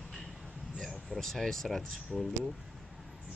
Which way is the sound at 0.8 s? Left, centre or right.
Centre.